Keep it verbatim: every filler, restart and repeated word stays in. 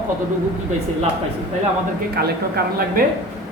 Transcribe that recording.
কতটুকু কি পাইছে, লাভ পাইছে। তাহলে আমাদেরকে কালেক্টর কারেন্ট লাগবে।